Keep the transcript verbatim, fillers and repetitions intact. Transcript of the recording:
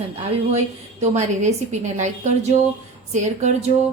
આવી હોય તો મારી રેસીપીને લાઈક કરજો, શેર કરજો.